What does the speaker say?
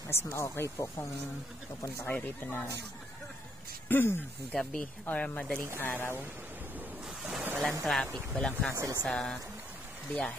Mas ma-okay po kung pupunta kayo rito na gabi or madaling araw. Walang traffic, walang hassle sa biyahe.